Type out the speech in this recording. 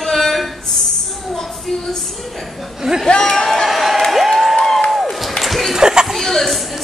Our somewhat fearless leader. Fearless and